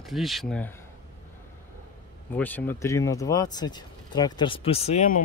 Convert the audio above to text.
Отличные. 8,3 на 20. Трактор с ПСМ.